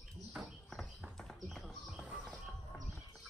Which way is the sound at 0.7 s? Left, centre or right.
Centre.